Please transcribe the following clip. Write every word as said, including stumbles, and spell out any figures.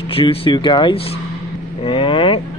Juice, you guys. Mm.